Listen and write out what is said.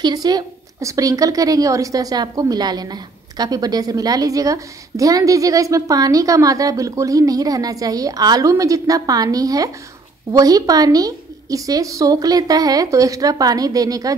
फिर से स्प्रिंकल करेंगे और इस तरह से आपको मिला लेना है। काफ़ी बढ़िया से मिला लीजिएगा। ध्यान दीजिएगा इसमें पानी का मात्रा बिल्कुल ही नहीं रहना चाहिए। आलू में जितना पानी है वही पानी इसे सोख लेता है, तो एक्स्ट्रा पानी देने का